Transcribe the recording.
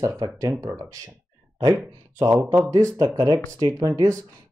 Surfactant production, right? So out of this, the correct statement is